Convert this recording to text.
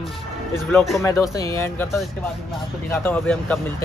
इस ब्लॉग को मैं दोस्तों यहीं एंड करता हूँ। इसके बाद में मैं आपको दिखाता हूँ अभी हम कब मिलते हैं।